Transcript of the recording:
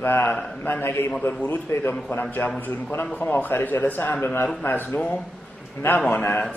و من اگه این مقدار ورود پیدا می‌کنم، جمع و جور می‌کنم، می‌خوام آخر جلسه امر معروف مظلوم نماند.